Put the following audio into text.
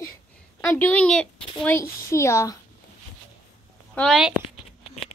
I'm doing it right here. Alright?